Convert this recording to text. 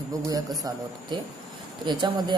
बघूया कसं आलं होतं ते. तर याच्यामध्ये.